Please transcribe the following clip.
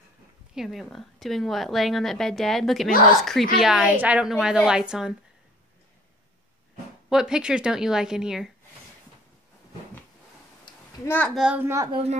Here, Manuel. Doing what? Laying on that bed dead? Look at Manuel's creepy eyes. I don't know why the light's on. What pictures don't you like in here? Not those, not those, not.